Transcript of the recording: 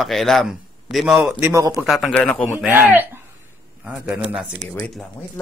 Pakialam. Di mo ako pagtatanggalan ng kumot na yan. Ah, ganun na. Sige, wait lang, wait lang.